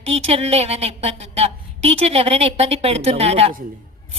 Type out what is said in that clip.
టీచర్లు ఏమైనా ఇబ్బంది ఉందా? టీచర్లు ఎవరైనా ఇబ్బంది పెడుతున్నారా?